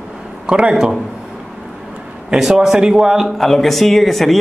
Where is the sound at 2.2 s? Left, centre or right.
Centre.